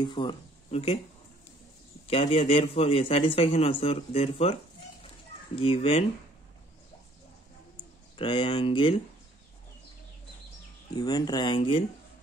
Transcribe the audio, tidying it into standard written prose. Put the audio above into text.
4. Okay, क्या दिया? Therefore ये satisfaction, therefore given triangle.